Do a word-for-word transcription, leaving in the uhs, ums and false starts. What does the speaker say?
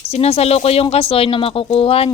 Sinasalo ko yung kasoy na makukuha.